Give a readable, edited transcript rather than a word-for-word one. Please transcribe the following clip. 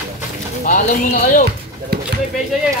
Paalam muna kayo.